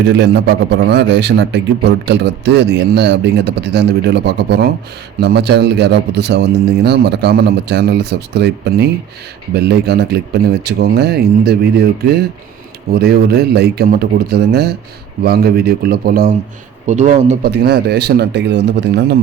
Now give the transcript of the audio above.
வீடியோவில் என்ன பார்க்க போகிறோம்னா, ரேஷன் அட்டைக்கு பொருட்கள் ரத்து, அது என்ன அப்படிங்கிறத பற்றி தான் இந்த வீடியோவில் பார்க்க போகிறோம். நம்ம சேனலுக்கு யாராவது புதுசாக வந்திருந்தீங்கன்னா மறக்காமல் நம்ம சேனலை சப்ஸ்கிரைப் பண்ணி பெல் ஐக்கானை கிளிக் பண்ணி வச்சுக்கோங்க. இந்த வீடியோவுக்கு ஒரே ஒரு லைக்கை மட்டும் கொடுத்துருங்க. வாங்க வீடியோக்குள்ளே போகலாம். பொதுவாக வந்து பார்த்திங்கன்னா ரேஷன் அட்டைகள் வந்து பார்த்திங்கன்னா நம்ம